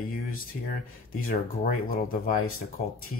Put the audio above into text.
Used here. These are a great little device. They're called T.